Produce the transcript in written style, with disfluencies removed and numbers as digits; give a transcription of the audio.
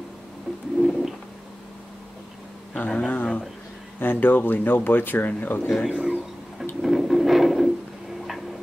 I don't know. And Dobley, no butchering, okay.